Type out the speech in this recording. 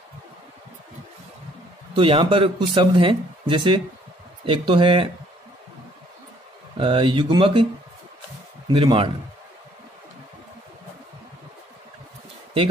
तो यहाँ पर कुछ शब्द हैं, जैसे एक तो है युग्मक निर्माण, एक।